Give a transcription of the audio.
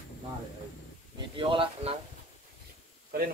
Video lah, senang. Kalian.